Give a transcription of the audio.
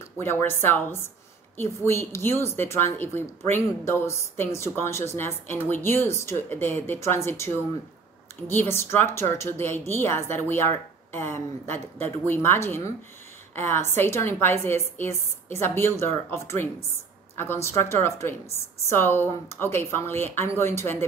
With ourselves, if we use the if we bring those things to consciousness and we use the transit to give a structure to the ideas that we are that we imagine, Saturn in Pisces is a builder of dreams, a constructor of dreams. So, okay, family, I'm going to end the